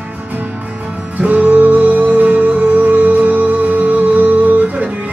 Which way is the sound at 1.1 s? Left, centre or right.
Right.